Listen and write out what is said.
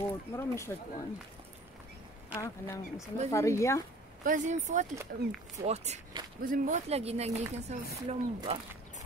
Mura man siya kuan. Ah, kanang sa na pariya. Basin fot. Basin bot lagi nagikan sa Flomba.